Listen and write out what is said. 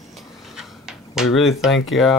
We really thank y'all.